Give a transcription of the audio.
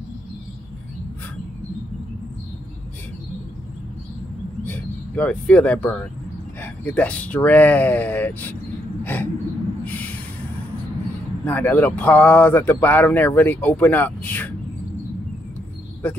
You already feel that burn. Get that stretch. Now that little pause at the bottom there, really open up. Let's